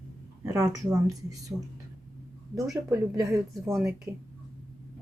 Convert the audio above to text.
Раджу вам цей сорт. Дуже полюбляю дзвоники.